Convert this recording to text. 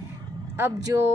अब जो